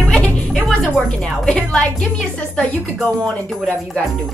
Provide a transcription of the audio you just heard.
It wasn't working out. Like, give me a sister, you could go on and do whatever you got to do.